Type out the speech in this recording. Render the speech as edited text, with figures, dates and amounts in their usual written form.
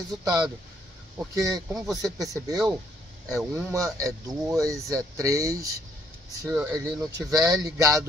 Resultado. Porque, como você percebeu, é uma, é duas, é três. Se ele não tiver ligado.